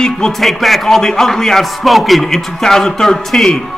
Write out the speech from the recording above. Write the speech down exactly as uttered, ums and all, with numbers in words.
Will take back all the ugly I've spoken in two thousand thirteen.